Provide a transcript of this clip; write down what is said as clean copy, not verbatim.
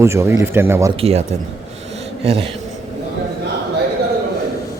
ചോദിച്ചു, ഈ ലിഫ്റ്റ് എന്നാ വർക്ക് ചെയ്യാത്തതെന്ന്. ഏറെ.